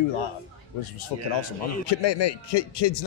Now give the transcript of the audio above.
That was fucking awesome, man. Mate, kids.